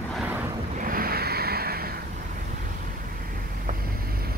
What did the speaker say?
(no speech)